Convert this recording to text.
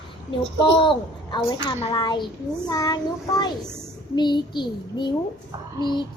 นิ้วโป้ง เอาไว้ทำอะไร นิ้วนาง นิ้วก้อย มีกี่นิ้ว มี